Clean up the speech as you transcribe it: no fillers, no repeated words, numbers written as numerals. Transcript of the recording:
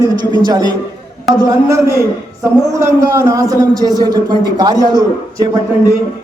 చూపించాలి. అందరినీ సమూలంగా నాశనం చేసేటటువంటి కార్యాలు చేపట్టండి.